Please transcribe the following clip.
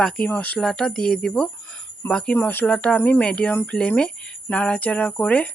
বাকি মশলাটা দিয়ে দিব। বাকি মশলাটা আমি মিডিয়াম ফ্লেমে নাড়াচাড়া করে।